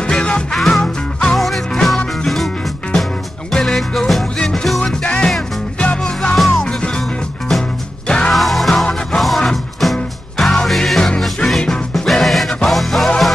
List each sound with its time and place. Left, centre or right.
0.0 s music: centre
0.6 s music: centre
5.0 s music: centre
6.3 s music: centre
6.6 s music: centre